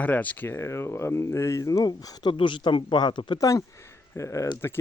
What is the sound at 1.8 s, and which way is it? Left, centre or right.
Speech, left.